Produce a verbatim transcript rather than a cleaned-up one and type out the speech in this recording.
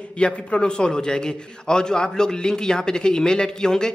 ये आपकी problem solve हो जाएगी। और जो आप लोग लिंक यहाँ पे देखिए ईमेल ऐड किए होंगे।